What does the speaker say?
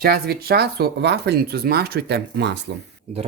Час від часу вафельницю змащуйте маслом. До